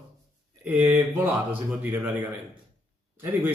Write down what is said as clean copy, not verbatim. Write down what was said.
È volato, si può dire praticamente. E di questo.